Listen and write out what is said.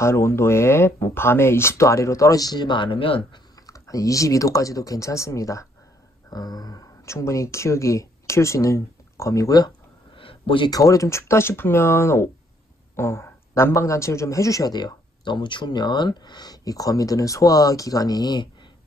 가을 온도에 뭐 밤에 20도 아래로 떨어지지만 않으면 한 22도까지도 괜찮습니다. 충분히 키울 수 있는 거미고요. 뭐 이제 겨울에 좀 춥다 싶으면 난방 장치를 좀 해주셔야 돼요. 너무 추우면 이 거미들은 소화기관이